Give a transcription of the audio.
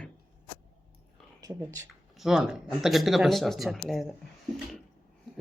చూపించు. చూడండి ఎంత గట్టిగా ప్రెస్ చేస్తున్నాను. కనిపించట్లేదు.